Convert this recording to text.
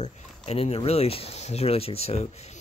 And then the really so.